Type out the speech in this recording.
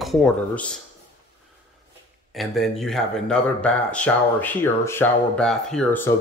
Quarters. And then you have another bath, shower here, shower bath here. So